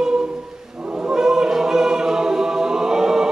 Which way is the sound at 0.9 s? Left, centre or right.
Centre.